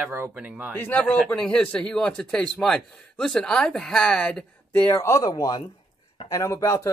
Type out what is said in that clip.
Never opening mine. He's never opening his, so he wants to taste mine. Listen, I've had their other one, and I'm about to.